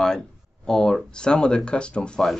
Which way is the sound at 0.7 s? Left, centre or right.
Centre.